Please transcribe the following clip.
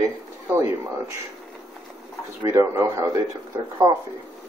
Tell you much, because we don't know how they took their coffee.